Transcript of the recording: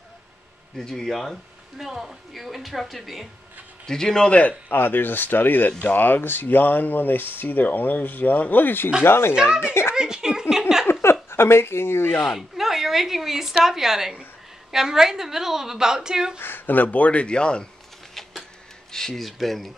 Did you yawn? No, you interrupted me. Did you know that there's a study that dogs yawn when they see their owners yawn? Look at she's yawning. Stop it, you're making me I'm making you yawn. No, you're making me stop yawning. I'm right in the middle of about to. An aborted yawn. She's been